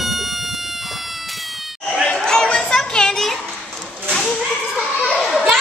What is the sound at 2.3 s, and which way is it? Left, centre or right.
Chatter, centre.